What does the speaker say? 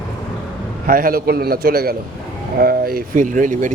Hi hello করলো না, চলে গেল। I feel really very.